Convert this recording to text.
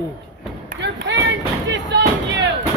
Your parents disown you!